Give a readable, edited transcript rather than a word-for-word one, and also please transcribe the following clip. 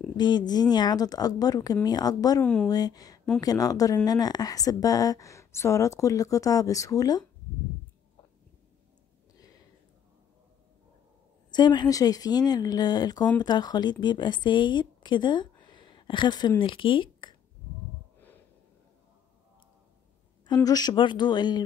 بيديني عدد أكبر وكمية أكبر، وممكن أقدر ان أنا احسب بقى سعرات كل قطعة بسهولة. زي ما إحنا شايفين القوام بتاع الخليط بيبقى سايب كده، اخف من الكيك. هنرش برضو.